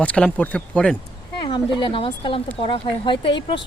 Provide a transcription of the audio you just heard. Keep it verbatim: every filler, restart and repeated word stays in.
নামাজ কালাম পড়তে পড়েন? হ্যাঁ, আলহামদুলিল্লাহ, নামাজ কালাম তো পড়া হয়। হয়তো এই প্রশ্ন।